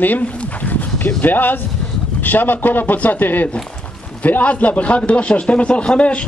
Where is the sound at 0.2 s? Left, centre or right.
Left.